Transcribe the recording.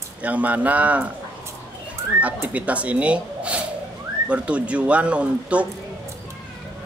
Yang mana aktivitas ini bertujuan untuk